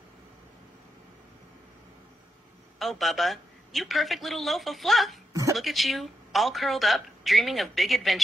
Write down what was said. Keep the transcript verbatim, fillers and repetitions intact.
Oh, Bubba, you perfect little loaf of fluff. Look at you, all curled up, dreaming of big adventures.